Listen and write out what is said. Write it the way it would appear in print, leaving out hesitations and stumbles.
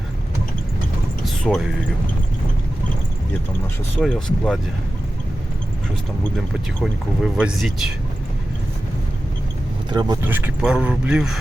Соєю. Є там наша соя в складі. Щось там будемо потихоньку вивозити. Бо треба трошки пару рублів.